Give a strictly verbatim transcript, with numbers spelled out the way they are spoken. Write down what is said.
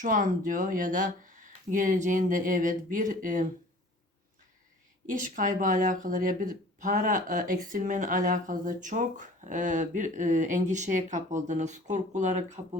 Şu an diyor ya da geleceğinde evet bir e, iş kaybı alakalı ya bir para e, eksilmenin alakalı da çok e, bir e, endişeye kapıldınız, korkulara kapıldınız.